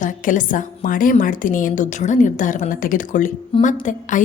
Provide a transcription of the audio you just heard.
ಕೆಲಸ ಮಾಡೇ ಮಾಡ್ತೀನಿ ಎಂದು ದೃಢ ನಿರ್ಧಾರವನ್ನು ತೆಗೆದುಕೊಳ್ಳಿ. ಮತ್ತು.